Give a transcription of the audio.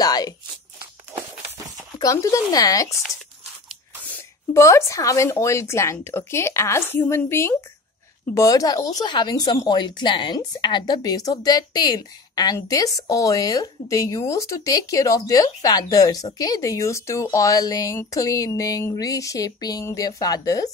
Come to the next. Birds have an oil gland, okay? As human being, birds are also having some oil glands at the base of their tail, and this oil they use to take care of their feathers, okay? They use to oiling, cleaning, reshaping their feathers.